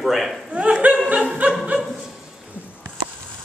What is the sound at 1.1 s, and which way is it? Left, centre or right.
Snicker, right.